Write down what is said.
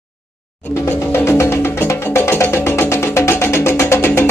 (no speech)